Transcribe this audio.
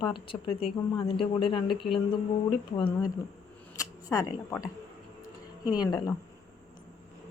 പറിച്ചപ്പോഴത്തേക്കും അതിന്റെ കൂടെ രണ്ട് കിളുന്തും കൂടി പോന്നായിരുന്നു. സാരമില്ല, പോട്ടെ, ഇനിയുണ്ടല്ലോ.